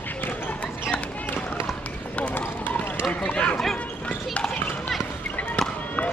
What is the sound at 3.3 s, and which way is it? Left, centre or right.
Bow-wow, left.